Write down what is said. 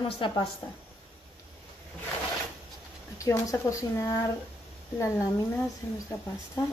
Nuestra pasta. Aquí vamos a cocinar las láminas de nuestra pasta.